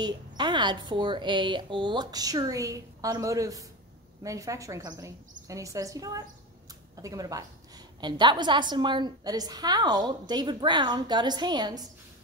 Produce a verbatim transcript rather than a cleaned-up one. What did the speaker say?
Ad for a luxury automotive manufacturing company. And he says, you know what? I think I'm gonna buy it. And that was Aston Martin. That is how David Brown got his hands.